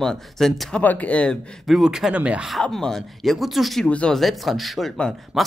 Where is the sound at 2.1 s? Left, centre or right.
Right.